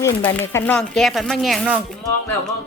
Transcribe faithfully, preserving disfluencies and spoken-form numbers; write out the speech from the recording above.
วินบัดนี้คันน้องแกผันมาแย่งน้อง กูมองแล้วมอง